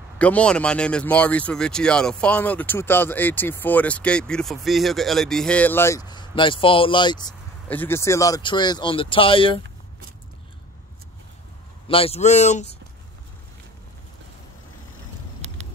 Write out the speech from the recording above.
Good morning, my name is Maurice with Ritchey Auto. Following up the 2018 Ford Escape, beautiful vehicle, LED headlights, nice fog lights. As you can see, a lot of treads on the tire. Nice rims.